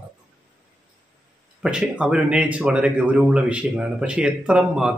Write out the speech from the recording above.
പക്ഷേ അവരുന്നയിച്ച് വളരെ ഗൗരവമുള്ള വിഷയങ്ങളാണ്. പക്ഷേ എത്ര